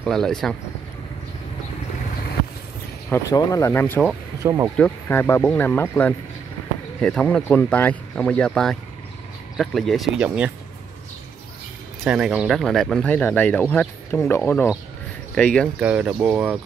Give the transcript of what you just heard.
Là lợi xăng. Hộp số nó là 5 số, số 1 trước, 2 3 4 5 móc lên. Hệ thống nó côn tay, ông da tay, rất là dễ sử dụng nha. Xe này còn rất là đẹp, anh thấy là đầy đủ hết, chống đổ đồ, cây gắn cờ, đồ bồ.